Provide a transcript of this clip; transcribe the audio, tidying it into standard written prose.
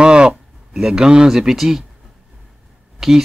Les grands et petits qui